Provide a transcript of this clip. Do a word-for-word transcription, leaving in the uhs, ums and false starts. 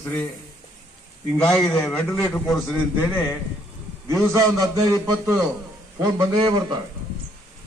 ಹಿಂಗಾಗಿದೆ, ventilator ಕೊಡಿಸ್ರಿ ಅಂತೇಳಿ ದಿವಸ ಒಂದು ಹದಿನೈದು ಇಪ್ಪತ್ತು ಫೋನ್ ಬಂದೇ ಬರ್ತವೆ.